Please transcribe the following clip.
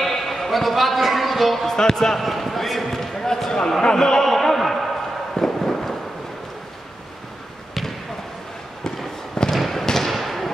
Quando batti un minuto. Distanza. Calma, calma, calma.